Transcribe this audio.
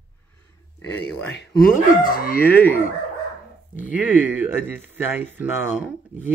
Anyway, look at you. You are just so small.